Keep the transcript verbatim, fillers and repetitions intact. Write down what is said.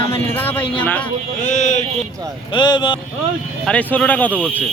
না। আরে ছোটটা কত বলছে?